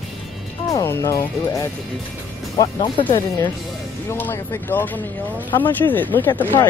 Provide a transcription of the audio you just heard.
I don't know. It would add to this. What? Don't put that in there. You don't want like a fake dog on the yard? How much is it? Look at the price.